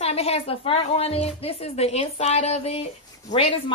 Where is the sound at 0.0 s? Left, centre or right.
Left.